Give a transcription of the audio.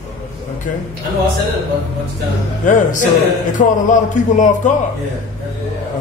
Okay? I know I said it a bunch of times. Yeah, so it caught a lot of people off guard. Yeah.